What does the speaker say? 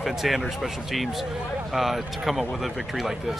Defense and our special teams to come up with a victory like this.